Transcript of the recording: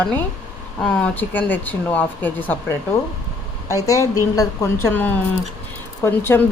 అని చికెన్ తెచ్చిండు half KG separate. అయితే దీంట్లో కొంచెం కొంచెం.